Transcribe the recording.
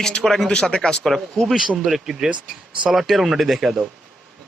Mixed করা কিন্তু সাথে কাজ করা, খুবই সুন্দর একটি ড্রেস। সালোয়ারটির ওড়নাটি দেখা দাও।